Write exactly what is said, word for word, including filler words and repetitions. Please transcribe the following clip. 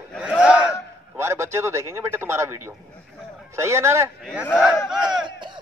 तुम्हारे बच्चे तो देखेंगे बेटे तुम्हारा वीडियो, सही है ना रे?